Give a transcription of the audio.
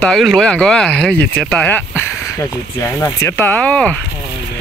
Ta ư lúa rằng có gì chế ta á. Chế ta.